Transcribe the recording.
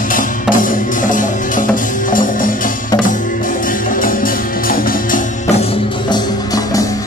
(no speech)